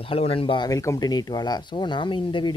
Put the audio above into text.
Hello நண்பா, welcome to நீட்வாலா. So நாம் இந்த வீடியோ.